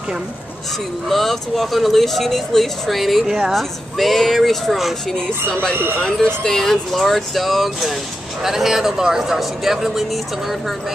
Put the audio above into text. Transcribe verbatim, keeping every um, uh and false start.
Kim? She loves to walk on the leash. She needs leash training. Yeah. She's very strong. She needs somebody who understands large dogs and how to handle large dogs. She definitely needs to learn her.